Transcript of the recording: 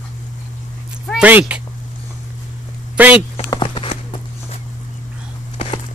Frank! Frank!